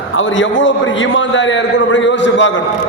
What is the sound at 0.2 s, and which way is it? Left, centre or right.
A man's voice, left.